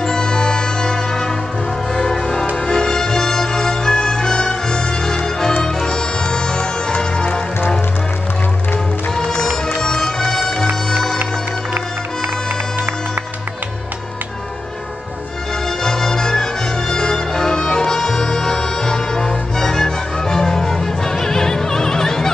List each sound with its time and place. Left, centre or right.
0.0 s music: centre
2.5 s music: centre
9.8 s music: centre
15.8 s music: centre